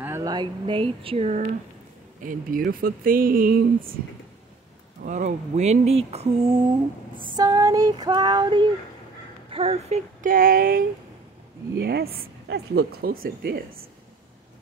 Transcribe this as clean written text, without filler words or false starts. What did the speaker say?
I like nature and beautiful things. What a windy, cool, sunny, cloudy, perfect day. Yes, let's look close at this.